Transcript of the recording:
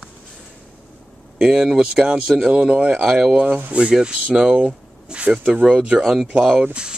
In Wisconsin, Illinois, Iowa, we get snow if the roads are unplowed.